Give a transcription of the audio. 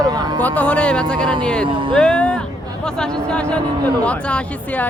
কত হলে বেচা কেনা নিয়ে? 85 86। 85।